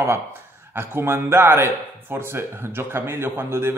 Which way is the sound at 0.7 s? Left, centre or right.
Right.